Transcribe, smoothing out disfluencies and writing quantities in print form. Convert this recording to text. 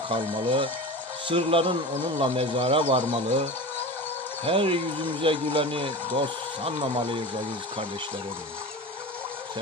Kalmalı, sırların onunla mezara varmalı. Her yüzümüze güleni dost sanmamalıyız aziz kardeşlerim.